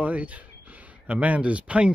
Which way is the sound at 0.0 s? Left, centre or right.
Centre.